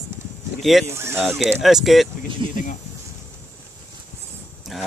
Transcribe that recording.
Sikit. Okey, sikit. Pergi sini tengok.